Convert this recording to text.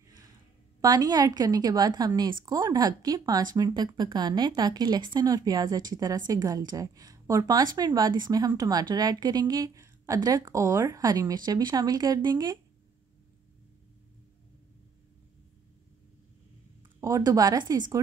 पानी ऐड करने के बाद हमने इसको ढक के 5 मिनट तक पकाना है ताकि लहसुन और प्याज अच्छी तरह से गल जाए। और 5 मिनट बाद इसमें हम टमाटर ऐड करेंगे, अदरक और हरी मिर्चें भी शामिल कर देंगे और दोबारा से इसको